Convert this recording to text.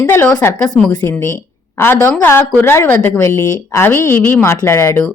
ఇంతలో సర్కస్ ముగిసింది. ఆ దొంగ కుర్రాడి వద్దకు వెళ్లి అవి ఇవి మాట్లాడాడు.